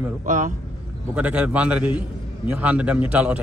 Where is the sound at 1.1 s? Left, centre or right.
Centre.